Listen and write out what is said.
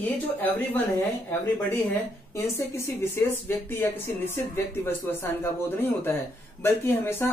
ये जो एवरीवन है, एवरीबडी है, इनसे किसी विशेष व्यक्ति या किसी निश्चित व्यक्ति, वस्तु, स्थान का बोध नहीं होता है, बल्कि हमेशा।